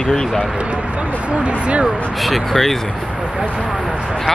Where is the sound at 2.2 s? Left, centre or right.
Centre.